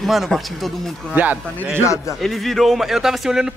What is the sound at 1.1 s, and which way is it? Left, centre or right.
Speech, right.